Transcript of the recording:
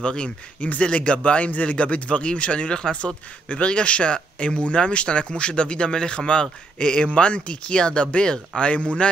דברים, אם זה לגביי, אם זה לגבי דברים שאני הולך לעשות, וברגע שהאמונה משתנה, כמו שדוד המלך אמר, האמנתי כי אדבר, האמונה.